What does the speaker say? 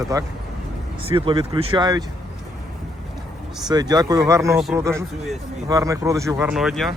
Так? Світло відключають. Все, дякую, гарного продажу. Гарних продажів, гарного дня.